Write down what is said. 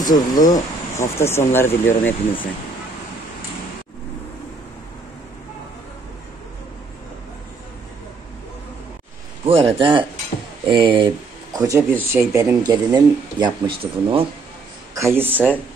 Huzurlu hafta sonları diliyorum hepinize. Bu arada koca bir şey benim gelinim yapmıştı bunu. Kayısı.